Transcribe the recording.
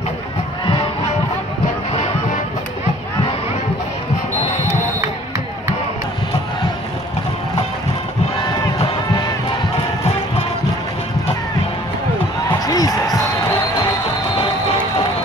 Jesus.